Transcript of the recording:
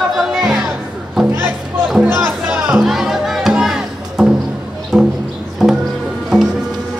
Expo Plaza!